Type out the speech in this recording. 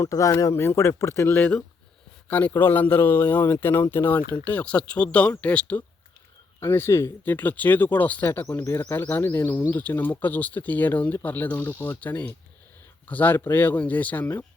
ఉంటుందా అని మేము కూడా ఎప్పుడు తినలేదు. కానీ ఇక్కడ వాళ్ళందరూ ఏమో మేము తినం తినం అంటుంటే ఒకసారి చూద్దాం టేస్ట్ అనేసి, దీంట్లో చేదు కూడా వస్తాయట కొన్ని బీరకాయలు. కానీ నేను ముందు చిన్న ముక్క చూస్తే తీయనే ఉంది, పర్లేదు వండుకోవచ్చు అని ఒకసారి ప్రయోగం చేశాం మేము.